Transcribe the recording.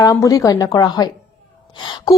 আৰাম বুলি গণ্য কৰা হয়।